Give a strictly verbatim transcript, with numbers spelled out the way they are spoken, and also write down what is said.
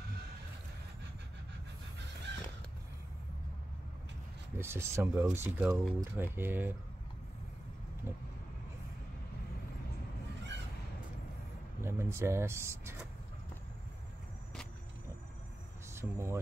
This is some rosy gold right here. Lemon zest. Some more.